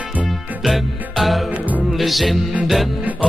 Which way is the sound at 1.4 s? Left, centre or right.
Right.